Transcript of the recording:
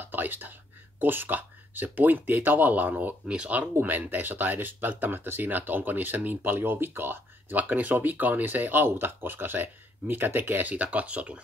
Taistella. Koska se pointti ei tavallaan ole niissä argumenteissa tai edes välttämättä siinä, että onko niissä niin paljon vikaa. Vaikka niissä on vikaa, niin se ei auta, koska se, mikä tekee siitä katsotun.